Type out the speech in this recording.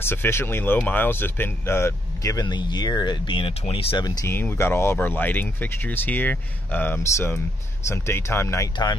Sufficiently low miles, just been given the year, it being a 2017. We've got all of our lighting fixtures here, some daytime, nighttime.